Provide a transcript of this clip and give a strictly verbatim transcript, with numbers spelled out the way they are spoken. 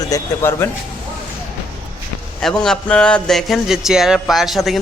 দেখতে পারবেন। এবং আপনারা দেখেন যে চেয়ারের পায়ের সাথে কিন্তু।